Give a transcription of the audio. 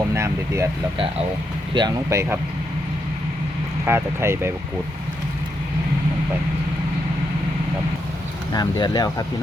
ต้มน้ำเดือดๆแล้วก็เอาเครื่องลงไปครับ ข่าตะไคร้ใบมะกรูด ลงไป ครับ น้ำเดือดแล้วครับพี่